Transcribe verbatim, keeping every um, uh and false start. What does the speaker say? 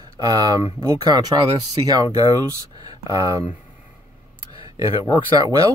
Um, we'll kinda try this, see how it goes. Um, if it works out well,